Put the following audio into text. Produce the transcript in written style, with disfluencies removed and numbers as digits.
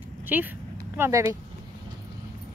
Chief, come on, baby.